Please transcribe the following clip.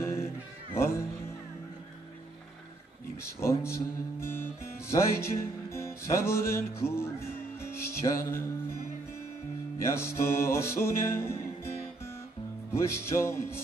Oj, nim słońce zajdzie za budynków ściany, miasto osunie błyszczące.